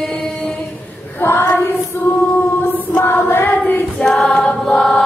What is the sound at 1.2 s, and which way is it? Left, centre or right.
Child singing, left.